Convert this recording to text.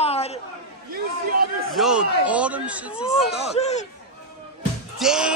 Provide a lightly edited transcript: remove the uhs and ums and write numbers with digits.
Yo, all them shits is stuck. Damn.